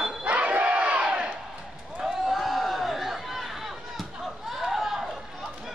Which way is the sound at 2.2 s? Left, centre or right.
Centre.